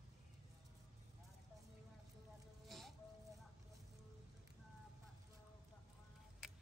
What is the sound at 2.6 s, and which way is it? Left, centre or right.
Music, centre.